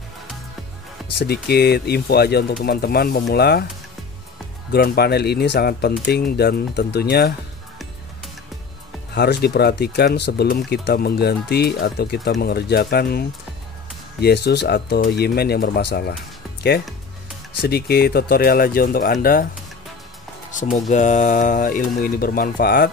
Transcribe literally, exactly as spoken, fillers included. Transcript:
Sedikit info aja untuk teman-teman pemula. Ground panel ini sangat penting dan tentunya harus diperhatikan sebelum kita mengganti atau kita mengerjakan Yesus atau Yemen yang bermasalah. Oke, sedikit tutorial aja untuk Anda. Semoga ilmu ini bermanfaat.